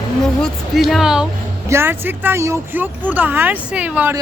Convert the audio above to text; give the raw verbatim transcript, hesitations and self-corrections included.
Nohut pilav. Gerçekten yok yok, burada her şey var.